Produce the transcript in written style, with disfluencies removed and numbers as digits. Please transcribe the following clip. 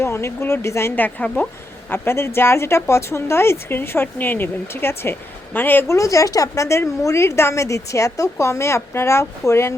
অনেকগুলো ডিজাইন দেখাবো, আপনাদের যার যেটা পছন্দ হয় স্ক্রিনশট নিয়ে নেবেন, ঠিক আছে? মানে এগুলো জাস্ট আপনাদের মুড়ির দামে দিচ্ছে, এত কমে আপনারা কোরিয়ান।